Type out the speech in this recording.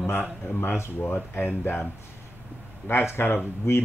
Man's world, and that's kind of, we